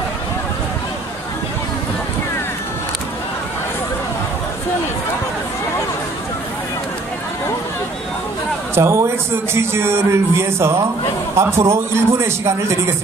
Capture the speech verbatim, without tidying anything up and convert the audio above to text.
자, 오엑스 퀴즈를 위해서 앞으로 일 분의 시간을 드리겠습니다.